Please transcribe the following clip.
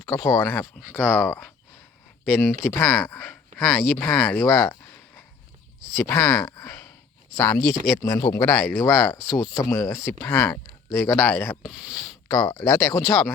ก็พอนะครับ ก็ เป็น15 5 25หรือว่า15 3 21เหมือนผมก็ได้ หรือว่าสูตรเสมอ15เลยก็ได้นะครับ ก็แล้วแต่คนชอบนะ